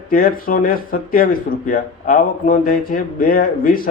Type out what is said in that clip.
1327 રૂપિયા. આવક નોંધાઈ છે 20.